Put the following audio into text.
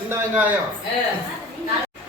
சின்ன வெங்காயம்.